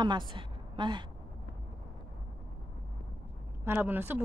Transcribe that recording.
Hammasi. Mana. Mana bunisi.